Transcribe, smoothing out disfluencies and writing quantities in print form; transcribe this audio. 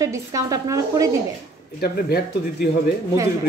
Discount আপনারা করে দিবেন? এটা আপনি ভ্যাট তো দিতে হবে, মজুরি।